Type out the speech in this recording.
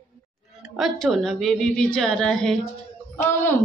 और चोना बेबी भी जा रहा है और।